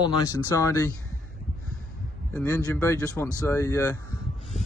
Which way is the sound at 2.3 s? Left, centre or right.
Centre.